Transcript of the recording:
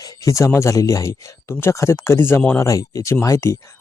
ही जमा झालेली आहे. तुमच्या खात्यात कधी जमा होणार आहे याची माहिती.